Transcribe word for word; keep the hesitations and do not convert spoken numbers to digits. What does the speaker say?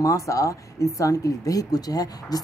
तमाशा इंसान के लिए वही कुछ है जिस।